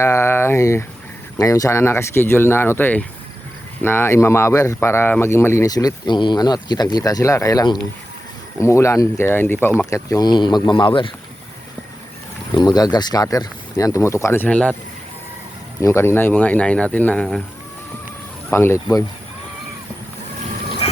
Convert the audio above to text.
Ay, ngayon sana nakaschedule na ano to eh, na imamawer para maging malinis ulit yung ano at kitang-kita sila. Kaya lang umuulan kaya hindi pa umakyat yung magmamawer, yung magagrass cutter. Yan, tumutuka na sila lahat. Yung kanina yung mga inahin natin na pang late born.